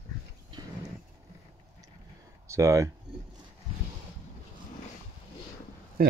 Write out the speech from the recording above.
So, yeah.